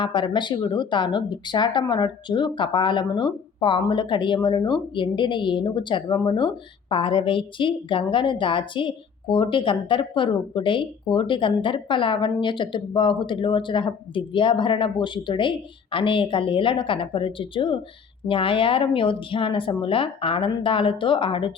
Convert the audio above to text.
ఆ పరమశివుడు తాను భిక్షాటనమొనర్చు కపాలమును, పాముల కడియములను, ఎండిన ఏనుగు చర్మమును పారవేచి గంగను దాచి కోటి గంధర్వ రూపుడై కోటి గంధర్వ లావణ్య చతుర్బాహు త్రిలోచన దివ్యాభరణ భూషితుడై అనేక లీలను కనపరుచుచు న్యాయారమ్యోద్యానసముల ఆనందాలతో ఆడుచు.